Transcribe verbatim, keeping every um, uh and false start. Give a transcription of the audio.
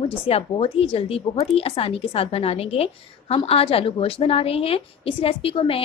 जिसे आप बहुत ही जल्दी बहुत ही आसानी के साथ बना लेंगे। हम आज आलू गोश्त बना रहे हैं। इस रेसिपी को मैं।